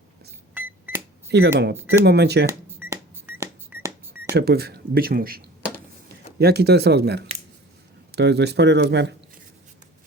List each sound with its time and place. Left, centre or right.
0.5 s cash register: centre
1.3 s speech: right
2.5 s cash register: centre
4.4 s speech: right
6.4 s speech: right